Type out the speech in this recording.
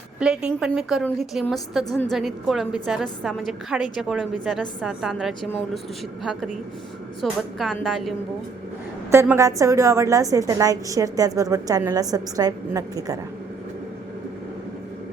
Plating पण मी करून घेतली. मस्त झणझणीत कोळंबीचा रस्सा, म्हणजे खाडीच्या कोळंबीचा रस्सा, तांदळाची मऊ लुसलुशीत भाकरी, सोबत कांदा, लिंबू. तर मग आजचा व्हिडिओ आवडला असेल तर लाईक, शेअर, त्याचबरोबर चॅनलला सबस्क्राईब नक्की करा.